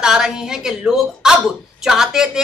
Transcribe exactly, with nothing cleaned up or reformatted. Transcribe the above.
बता रहे हैं कि लोग अब चाहते थे।